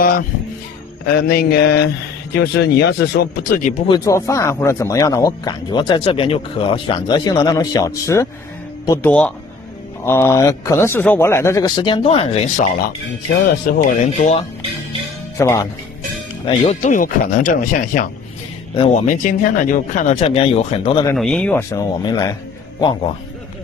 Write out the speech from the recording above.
那个就是你要是说不自己不会做饭或者怎么样的，我感觉在这边就可选择性的那种小吃不多，可能是说我来的这个时间段人少了，你其他的时候人多，是吧？那都有可能这种现象。我们今天呢就看到这边有很多的这种音乐声，我们来逛逛。